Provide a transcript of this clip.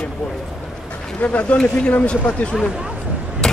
Και βέβαια, Αντώνη, φύγε να μην σε πατήσουνε.